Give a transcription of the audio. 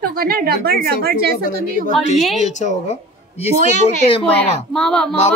होगा ना, rubber rubber जैसा तो नहीं होगा। और ये अच्छा होगा। ये इसको बोलते हैं मावा। मावा।